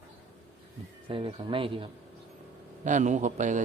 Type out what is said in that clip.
ใส่ไว้ข้างในที่ครับ ถ้าหนูเข้าไปก็